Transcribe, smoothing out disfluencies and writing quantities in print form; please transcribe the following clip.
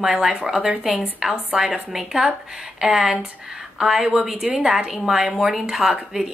My life or other things outside of makeup, and I will be doing that in my morning talk video.